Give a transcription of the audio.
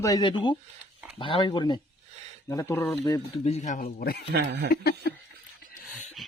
তো এই যে এটুকু ভাগাভাগি করে নে, নাহলে তোর একটু বেশি খাওয়া ভালো করে।